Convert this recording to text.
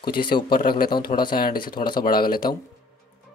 कुछ इसे ऊपर रख लेता हूँ थोड़ा सा एंड इसे थोड़ा सा बड़ा कर लेता हूँ।